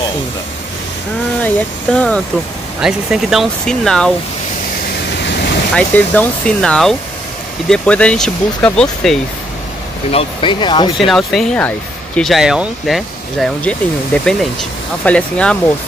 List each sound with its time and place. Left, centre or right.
1.4 s speech: centre
5.8 s speech: centre
10.1 s speech: centre
11.0 s speech: centre